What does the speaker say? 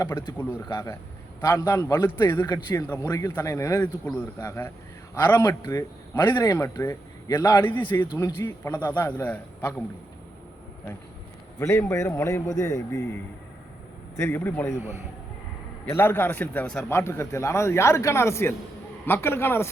படுத்திக் கொள்வதற்காக, தான் தான் வலுத்த எதிர்க்கட்சி என்ற முறையில் தன்னை நிலைநிறுத்திக் கொள்வதற்காக அறமற்று மனிதநேயமற்று எல்லா அநீதியும் செய்ய துணிஞ்சு பண்ணதாக தான் இதில் பார்க்க முடியும். Thank you. விளையும் பயிரை முளையும் போதே எப்படி சரி, எப்படி முளையுது பாருங்க. எல்லாருக்கும் அரசியல் தேவை சார், மாற்று கருத்து இல்லை. ஆனால் அது யாருக்கான அரசியல்? மக்களுக்கான அரசியல்.